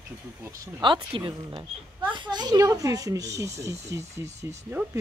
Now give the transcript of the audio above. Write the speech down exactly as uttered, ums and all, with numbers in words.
Köpek baksana. At gibi bunlar. Bak bana Siz ne yapıyorsunuz? Siz siz siz siz siz ne yapıyorsunuz?